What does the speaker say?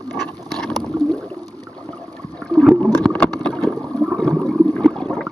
(no speech)